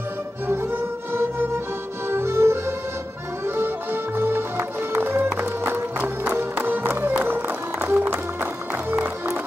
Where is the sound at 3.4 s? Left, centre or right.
Right.